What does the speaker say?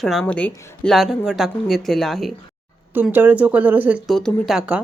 मिश्रणामध्ये लाल रंग टाकून घेतलेला आहे. तुमच्याकडे जो कलर असेल तो तुम्ही टाका.